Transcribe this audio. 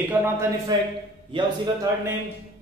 विकरनाथन effect या उसी का थर्ड नेम।